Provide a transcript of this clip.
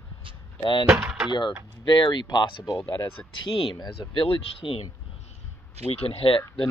And we are very possible that as a team, as a village team, we can hit the